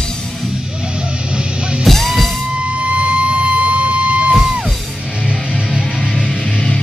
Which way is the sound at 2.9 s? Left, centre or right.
Right.